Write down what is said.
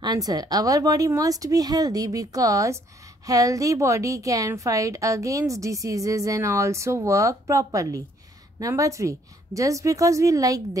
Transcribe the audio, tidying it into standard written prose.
Answer. Our body must be healthy because healthy body can fight against diseases and also work properly. Number 3. Just because we like